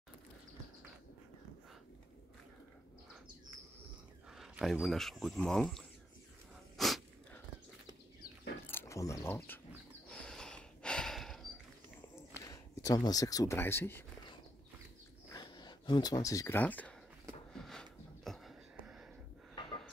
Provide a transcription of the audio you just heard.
Einen wunderschönen guten Morgen von der Lodge. Jetzt haben wir 6:30 Uhr, 25 Grad.